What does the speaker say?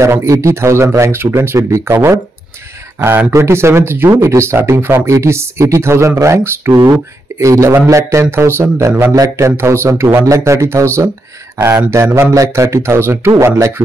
Around 80,000 rank students will be covered. And 27th June, it is starting from 80,000 ranks to 1,10,000, then 1,10,000 to 1,30,000, and then 1,30,000 to 1,50,000.